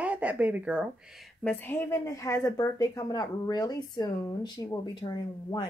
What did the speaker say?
Had that baby girl. Miss Hayven has a birthday coming up really soon. She will be turning 1.